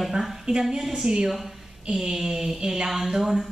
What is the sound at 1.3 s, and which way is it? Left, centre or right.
Speech, centre.